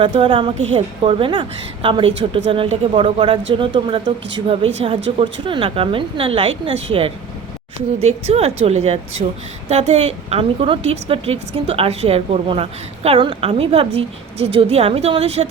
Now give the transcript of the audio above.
তো আর আমাকে হেল্প করবে না। আমার এই ছোট্ট চ্যানেলটাকে বড় করার জন্য তোমরা তো কিছুভাবেই সাহায্য করছো না, না কমেন্ট, না লাইক, না শেয়ার, শুধু দেখছো আর চলে যাচ্ছ। তাতে আমি কোনো টিপস বা ট্রিক্স কিন্তু আর শেয়ার করব না, কারণ আমি ভাবছি যে যদি আমি তোমাদের সাথে